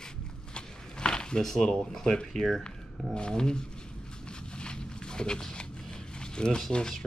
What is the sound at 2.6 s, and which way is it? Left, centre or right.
Speech, left.